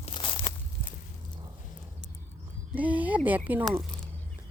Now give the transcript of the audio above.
แดดแดดพี่น้อง